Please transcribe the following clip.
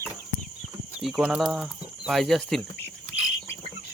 ती कोणाला पाहिजे असतील.